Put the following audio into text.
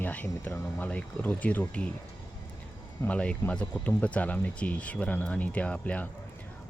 आहे मित्रांनो. मला एक रोजीरोटी, मला एक माझं कुटुंब चालवण्याची ईश्वरानं आणि त्या आपल्या.